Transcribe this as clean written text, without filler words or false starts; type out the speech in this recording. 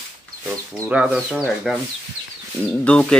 तो पूरा दोस्तों एकदम 2 के।